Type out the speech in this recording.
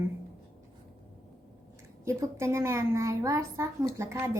Yapıp denemeyenler varsa mutlaka.